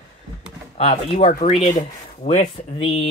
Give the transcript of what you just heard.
But you are greeted with the